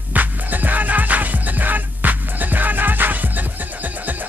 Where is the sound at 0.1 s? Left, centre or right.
Right.